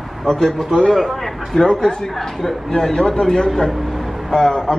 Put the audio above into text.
Ok, pues todavía creo que sí. Ya, llévate a Bianca.